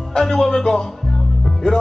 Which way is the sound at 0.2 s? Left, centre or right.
Centre.